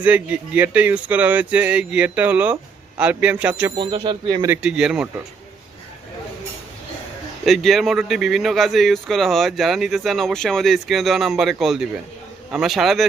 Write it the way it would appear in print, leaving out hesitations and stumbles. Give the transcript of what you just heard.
যে গিয়ারটা ইউজ করা হয়েছে, এই গিয়ারটা হলো আরপিএম 750 আরপিএম এর একটি গিয়ার মোটর। এই গিয়ার মোটরটি বিভিন্ন কাজে ইউজ করা হয়। যারা নিতে চান, অবশ্যই আমাদের স্ক্রিনে দেওয়া নাম্বারে কল দিবেন। আমরা সারা দেশ।